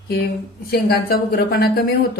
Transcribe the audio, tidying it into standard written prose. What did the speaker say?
की शेंगांचा उग्रपणा कमी होतो.